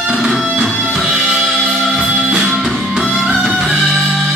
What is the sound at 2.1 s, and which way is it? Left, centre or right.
Music, centre.